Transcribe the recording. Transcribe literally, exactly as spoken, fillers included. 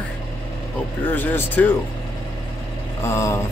Hope yours is too. Uh,